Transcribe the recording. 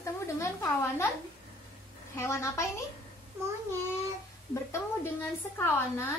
Bertemu dengan kawanan hewan apa ini? Monyet. Bertemu dengan sekawanan.